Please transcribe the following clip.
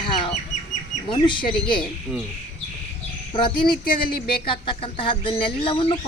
ಮನುಷ್ಯರಿಗೆ ಪ್ರತಿನಿತ್ಯದಲ್ಲಿ ಬೇಕಾಗ್ತಕ್ಕಂತಹದ್ದನ್ನೆಲ್ಲವನ್ನು.